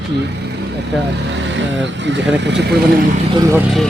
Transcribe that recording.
একটা যেখানে প্রচুর পরিমাণে মূর্তি তৈরি হচ্ছে।